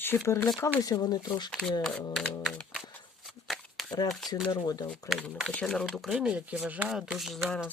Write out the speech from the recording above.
Чи перелякалися вони трошки реакцію народу України? Хоча народ України, як я вважаю, дуже зараз.